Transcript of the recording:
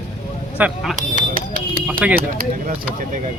Sir, ಅಣ್ಣ, ಹೊಸದಾಗಿ. ನಗರ ಸ್ವಚ್ಛತೆಗಾಗಿ.